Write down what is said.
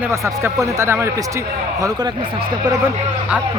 বা সাবস্ক্রাইব করেন তারা আমার পেজটি ফলো করে রাখবেন, সাবস্ক্রাইব করে রাখবেন। আর।